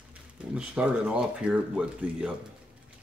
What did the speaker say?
I'm going to start it off here with the